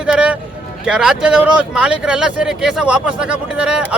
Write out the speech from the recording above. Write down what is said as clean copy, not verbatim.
ಇದ್ದಾರೆ. ರಾಜ್ಯದವರು ಮಾಲೀಕರೆಲ್ಲ ಸೇರಿ ಕೇಸ ವಾಪಸ್ ತಗೊಬಿಟ್ಟಿದ್ದಾರೆ.